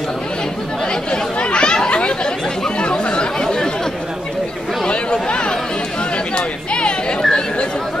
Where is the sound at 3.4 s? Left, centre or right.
Centre.